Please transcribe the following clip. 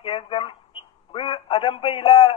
Case dém bí édémpé ila.